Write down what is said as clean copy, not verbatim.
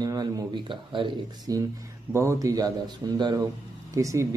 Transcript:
Animal movie का हर एक scene बहुत ही ज़्यादा सुंदर हो। किसी भी।